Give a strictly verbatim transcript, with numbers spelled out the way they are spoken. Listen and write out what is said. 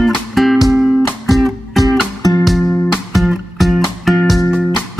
(no speech)